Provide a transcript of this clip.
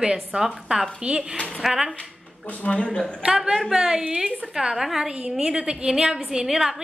Besok, tapi sekarang Oh, semuanya udah kabar baik. Sekarang hari ini, detik ini, habis ini Ragni.